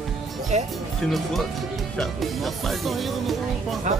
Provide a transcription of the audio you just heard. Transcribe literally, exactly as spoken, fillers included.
É? Se não for, já, já faz.